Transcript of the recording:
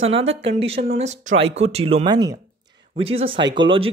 Another condition known as trichotillomania, which is a psychological